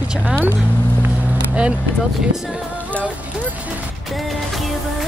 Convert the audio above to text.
Aan. En dat is een blauw jurkje.